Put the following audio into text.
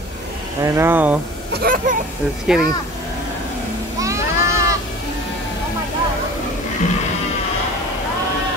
I know. It's getting. Oh my God.